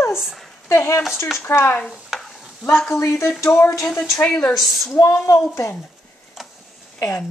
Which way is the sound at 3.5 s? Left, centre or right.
Left.